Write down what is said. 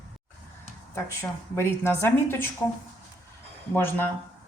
Так що беріть на заміточку, можна.